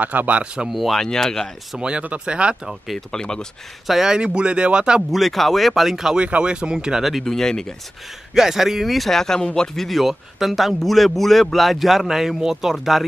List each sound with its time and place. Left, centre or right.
0.0 s speech: right
0.7 s a man's voice: centre
0.9 s speech: centre
1.8 s speech: right
3.1 s speech: centre
3.8 s a man's voice: centre
4.1 s speech: right
5.1 s a man's voice: centre
6.1 s speech: right
7.0 s a man's voice: centre
7.2 s speech: centre
8.4 s speech: centre
9.2 s speech: centre
9.8 s a man's voice: centre